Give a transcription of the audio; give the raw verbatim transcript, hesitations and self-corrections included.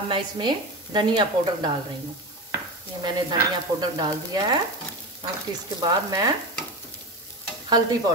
मैं इसमें धनिया पाउडर डाल रही हूँ। ये मैंने धनिया पाउडर डाल दिया है। अब इसके बाद मैं हल्दी पाउडर।